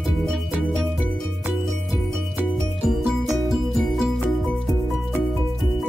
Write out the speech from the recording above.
(no speech)